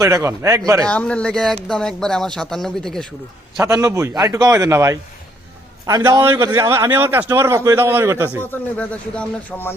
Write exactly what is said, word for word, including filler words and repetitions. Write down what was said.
এটা কোন একবারে? এটা আপনার লেগে একদম একবারে আমার সাতানব্বই থেকে শুরু। সাতানব্বই। আর একটু কমাই দেন না ভাই, আমি দামাদামি করতেছি, আমি- আমি আমার কাস্টমার পক্ষ দামাদামি করতেছি। পঁচানব্বই হাজার শুধু আপনার সম্মান।